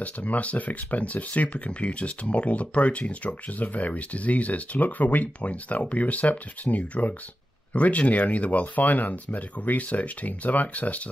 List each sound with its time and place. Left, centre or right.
0.0 s speech: left